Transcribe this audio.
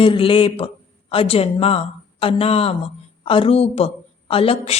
निर्लेप, अजन्मा, अनाम, अरूप, अलक्ष्य.